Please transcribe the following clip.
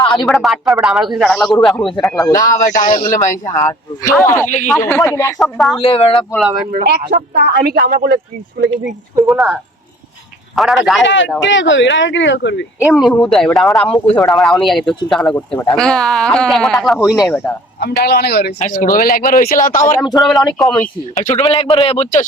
আদি বেটা বাট পার বেটা, আমার কাছে টাকলা করবো, এখন কাছে টাকলা করবো। না ভাই, টাকা করলে মানুষ হাত কয়দিন? এক সপ্তাহ। স্কুলে বেড়া পোলাবেন বেড়া। এক সপ্তাহ। আমি কি আমরা বলে স্কুলে গিয়ে কিছু করবো না? আমার একটা গায়ে বেটা আমার। ক্লিয়ার করবি, টাকা ক্লিয়ার করবি। এমনি হুদাই বেটা, আমার আম্মু কইছে বেটা, আমার অনেক আগে তো চুল টাকলা করতে বেটা। আমি তো একবার টাকলা হই নাই বেটা। আমি টাকলা অনেক করেছি। আর ছোটবেলায় একবার হয়েছিল, তাও আমি ছোটবেলা অনেক কম হইছি। আর ছোটবেলায় একবার হয়ে বুঝছো।